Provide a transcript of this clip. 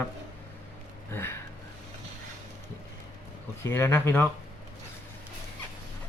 โอเคแล้วนะพี่น้อง